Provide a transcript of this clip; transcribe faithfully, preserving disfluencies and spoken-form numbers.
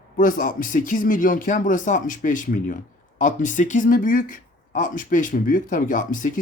Burası altmış sekiz milyonken burası altmış beş milyon. altmış sekiz mi büyük? altmış beş mi büyük? Tabii ki altmış sekiz.